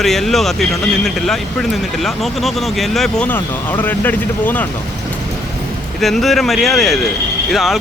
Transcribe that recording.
ഒരു യെല്ലോ കത്തിയിട്ടുണ്ട്, നിന്നിട്ടില്ല, ഇപ്പോഴും നിന്നിട്ടില്ല. നോക്ക് നോക്ക് നോക്ക്, യെല്ലോ പോകുന്നുണ്ടോ? അവിടെ റെഡ് അടിച്ചിട്ട് പോകുന്നുണ്ടോ? ഇത് എന്ത് തരം മര്യാദയാണ് ഇത്? ഇത്.